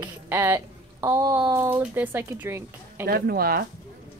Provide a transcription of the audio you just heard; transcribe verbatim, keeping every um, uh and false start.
At all of this I could drink. And Noir.